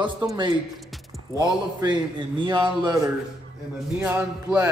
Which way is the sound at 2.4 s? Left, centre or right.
Centre.